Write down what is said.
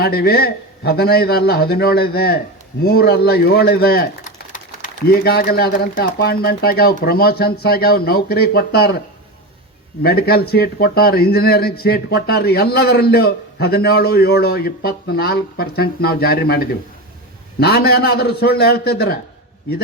ಮಾಡಿವಿ. 15 ಅಲ್ಲ 17 ಇದೆ, 3 ಅಲ್ಲ 7 ಇದೆ. ಈಗಾಗಲೇ ಅದರಂತೆ ಅಪಾಯಿಂಟ್ಮೆಂಟ್ ಆಗ್ಯಾವ, ಪ್ರಮೋಷನ್ಸ್ ಆಗ್ಯಾವ, ನೌಕರಿ ಕೊಟ್ಟಾರ, ಮೆಡಿಕಲ್ ಸೀಟ್ ಕೊಟ್ಟಾರ, ಇಂಜಿನಿಯರಿಂಗ್ ಸೀಟ್ ಕೊಟ್ಟಾರ. ಎಲ್ಲದರಲ್ಲೂ 17 7 24% ನಾವು ಜಾರಿ ಮಾಡಿದೀವಿ. ನಾನೇನಾದರೂ ಸುಳ್ಳು ಹೇಳ್ತಿದ್ರೆ.